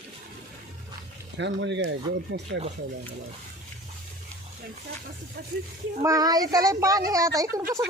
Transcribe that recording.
छान म्हणजे काय, गवत मस्त आहे बसायला आम्हाला. मग इथं लय पाणी आहे आता, इथून कसं?